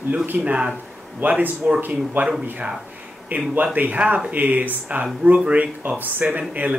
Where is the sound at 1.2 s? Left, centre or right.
Right.